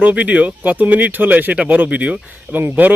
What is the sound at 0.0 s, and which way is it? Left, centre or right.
A man's voice, right.